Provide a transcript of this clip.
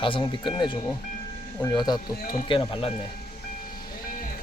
가성비 끝내주고 오늘 여기다 또 돈 꽤나 발랐네.